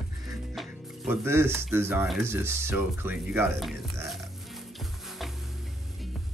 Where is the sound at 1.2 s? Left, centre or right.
Centre.